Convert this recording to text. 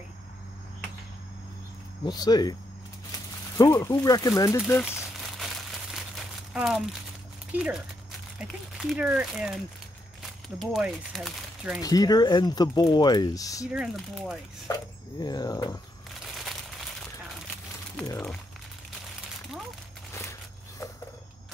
We'll see. Who recommended this? Peter. I think Peter and the boys have drank this. Peter and the boys. Peter and the boys. Yeah. Yeah. Yeah. Well,